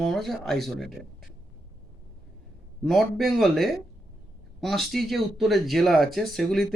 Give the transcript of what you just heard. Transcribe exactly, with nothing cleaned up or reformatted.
আছে isolated. North বেঙ্গলে পাঁচটি যে উত্তরের জেলা আছে, সেগুলিতে।